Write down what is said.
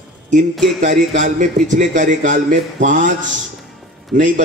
इनके कार्यकाल में, पिछले कार्यकाल में 5 नहीं।